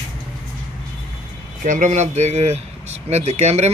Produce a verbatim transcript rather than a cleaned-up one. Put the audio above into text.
Camera man आप देख, मैं कैमरे।